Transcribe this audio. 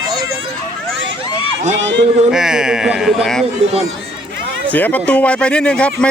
ดู แหม่ ดูบอลดูบอล เสียประตูไวไปนิดนึงครับไม่